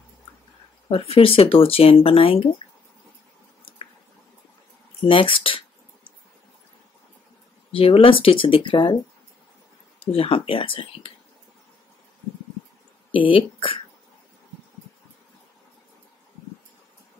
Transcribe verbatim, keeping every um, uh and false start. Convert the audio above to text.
और फिर से दो चेन बनाएंगे। नेक्स्ट ये वाला स्टिच दिख रहा है तो यहाँ पे आ जाएंगे, एक।